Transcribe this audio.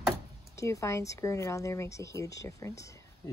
Do you find screwing it on there makes a huge difference?